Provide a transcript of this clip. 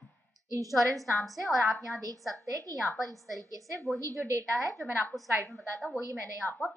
Insurance नाम से, और आप यहाँ देख सकते हैं कि यहाँ पर इस तरीके से वही जो डेटा है जो मैंने आपको स्लाइड में बताया था वही मैंने यहाँ पर।